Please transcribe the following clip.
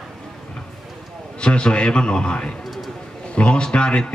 Soe-soe ema no ha'i. Lohos dari.